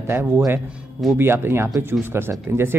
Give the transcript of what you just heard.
है वो भी आप यहाँ पे चूज़ कर सकते हैं। जैसे।